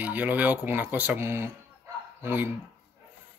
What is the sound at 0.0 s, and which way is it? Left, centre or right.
Speech, right.